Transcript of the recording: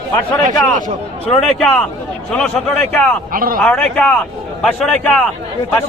500 টাকা, 16 টাকা, 16 17 টাকা, 18 টাকা, 500 টাকা, 500।